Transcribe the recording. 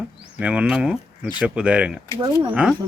మేమున్నాము, నువ్వు చెప్పు ధైర్యంగా. ఆ?